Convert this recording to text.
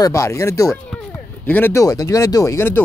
Worry about it. You're going to do it. You're going to do it. You're going to do it. You're going to do it.